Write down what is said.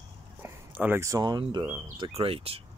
Alexander the Great.